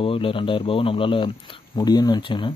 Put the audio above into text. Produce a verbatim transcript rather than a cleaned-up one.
இல்லை ரெண்டாயிரரூபாவோ நம்மளால் முடியும்னு நினச்சிங்கன்னா.